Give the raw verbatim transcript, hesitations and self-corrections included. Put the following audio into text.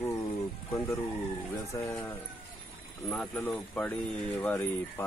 కొందరు వ్యవసాయ నాట్లలో పడి వారి.